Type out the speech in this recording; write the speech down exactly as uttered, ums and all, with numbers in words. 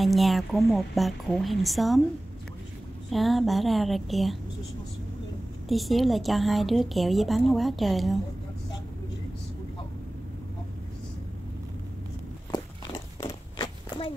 Nhà của một bà cụ hàng xóm. Đó, bà ra rồi kìa. Tí xíu là cho hai đứa kẹo với bánh quá trời luôn.